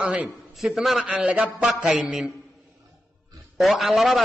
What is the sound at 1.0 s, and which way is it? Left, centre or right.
A man's voice, centre.